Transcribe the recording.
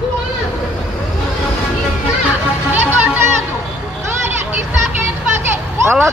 Olha lá.